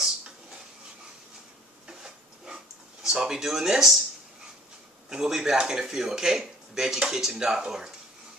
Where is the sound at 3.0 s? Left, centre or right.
Centre.